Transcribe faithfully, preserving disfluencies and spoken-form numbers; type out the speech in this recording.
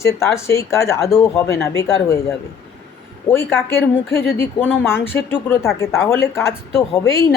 তার সেই কাজ আদৌ হবে না, বেকার হয়ে যাবে। ওই কাকের মুখে যদি কোনো মাংসের টুকরো থাকে তাহলে কাজ তো হবেই না।